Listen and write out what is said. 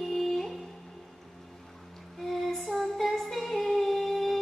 Es antes.